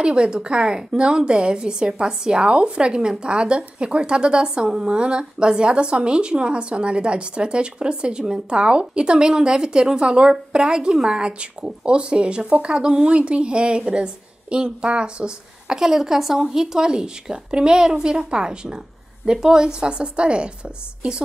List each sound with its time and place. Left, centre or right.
0.0 s a woman's voice: right